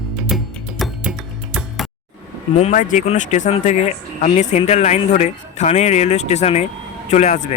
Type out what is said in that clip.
মুম্বাইয়ের যে কোনো স্টেশন থেকে আপনি সেন্ট্রাল লাইন ধরে থানে রেলওয়ে স্টেশনে চলে আসবেন।